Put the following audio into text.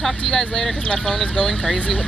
Talk to you guys later because my phone is going crazy.